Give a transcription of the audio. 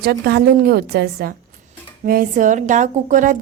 ह्याच्यात घालून घेऊचा असा. हयसर डाळ कुकरात.